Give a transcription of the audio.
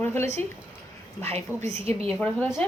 করে ফেলেছি, ভাইপো পিসিকে বিয়ে করে ফেলেছে।